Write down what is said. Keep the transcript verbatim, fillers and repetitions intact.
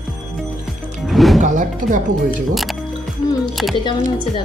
Colour তো ব্যাপক হয়েছে গো। হুম, খেতে কেমন হয়েছে?